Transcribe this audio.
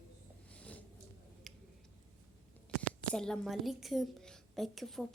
Selamünaleyküm. Ben Küfo.